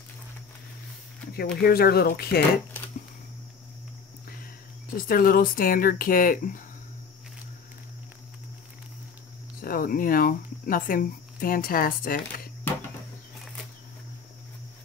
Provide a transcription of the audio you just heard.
Okay, well, here's our little kit. Just their little standard kit. So, you know, nothing fantastic.